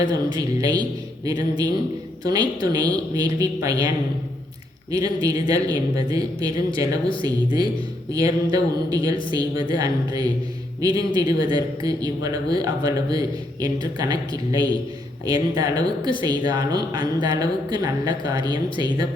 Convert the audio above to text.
தொன்றில்லை விருந்தின் துணைத்துணை வேள்விப் பயன். விருந்திடுதல் என்பது பெருஞ்செலவு செய்து உயர்ந்த உண்டிகள் செய்வது அன்று. விருந்திடுவதற்கு இவ்வளவு அவ்வளவு என்று கணக்கில்லை. எந்த அளவுக்கு செய்தாலும் அந்த அளவுக்கு நல்ல காரியம் செய்த.